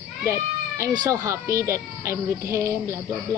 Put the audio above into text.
That I'm so happy that I'm with him, blah, blah, blah.